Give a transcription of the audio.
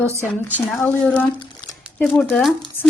Dosyamın içine alıyorum. Ve burada.